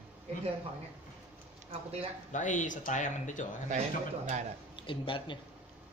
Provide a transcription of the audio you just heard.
End turn ถอยเนี่ยเอากูตีแล้ว แล้วไอ้ stride อะมันได้จั่วใช่ไหม ได้ได้ เอ็นแบทเนี่ย